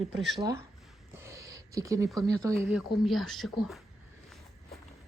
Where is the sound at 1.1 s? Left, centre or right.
Centre.